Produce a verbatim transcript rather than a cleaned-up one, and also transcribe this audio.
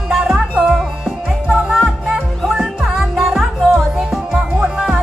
ดาราโกแต่งตัวมาดแม่คุณปานดาราโกสิบมาพูดมา